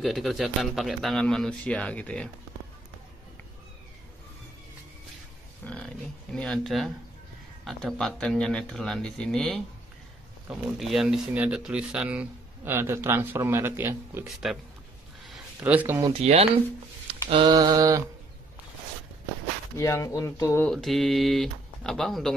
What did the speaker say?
Juga dikerjakan pakai tangan manusia gitu ya. Nah, ini ada patennya Nederland di sini. Kemudian di sini ada tulisan, ada transfer merek ya, Quick Step. Terus kemudian yang untuk di apa, untuk